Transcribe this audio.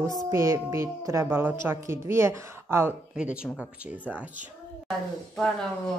Uspije bi trebalo čak i dvije, ali vidjet ćemo kako će izaći. Ponovo.